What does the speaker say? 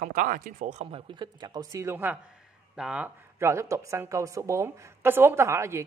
Không có à, chính phủ không hề khuyến khích, chọn câu C luôn ha. Đó. Rồi tiếp tục sang câu số 4. Câu số 4 ta hỏi là gì?